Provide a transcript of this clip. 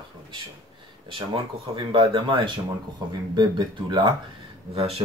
הלכנו לישון. יש המון כוכבים באדמה, יש המון כוכבים בבתולה.